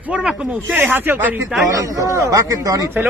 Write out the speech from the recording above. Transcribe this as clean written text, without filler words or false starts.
Formas como ustedes hacen autoritario. Baje el tonito.